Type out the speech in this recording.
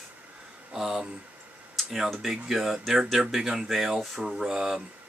You know, the big their big unveil for.